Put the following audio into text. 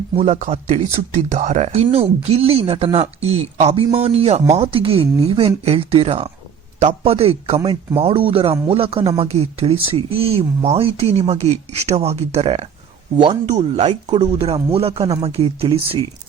ಮೂಲಕ ತಿಳಿಸುತ್ತಿದ್ದಾರೆ. ಇನ್ನು ಗಿಲ್ಲಿ ನಟನ ಈ ಅಭಿಮಾನಿಯ ಮಾತಿಗೆ ನೀವೇನ್ ಹೇಳ್ತೀರಾ? ತಪ್ಪದೆ ಕಮೆಂಟ್ ಮಾಡುವುದರ ಮೂಲಕ ನಮಗೆ ತಿಳಿಸಿ. ಈ ಮಾಹಿತಿ ನಿಮಗೆ ಇಷ್ಟವಾಗಿದ್ದರೆ ಒಂದು ಲೈಕ್ ಕೊಡುವುದರ ಮೂಲಕ ನಮಗೆ ತಿಳಿಸಿ.